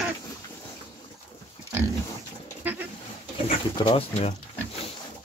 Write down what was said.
Ушки красные.